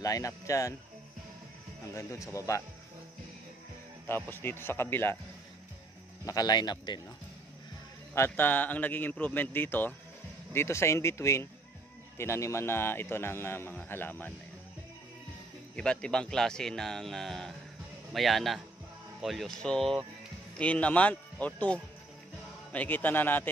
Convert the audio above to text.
Line up dyan hanggang dun sa baba. Tapos dito sa kabila, naka-line up din, no? At ang naging improvement dito sa in between, tinaniman na ito ng mga halaman. Ayan. Iba't ibang klase ng mayana, coleus. So in a month or two, makikita na natin.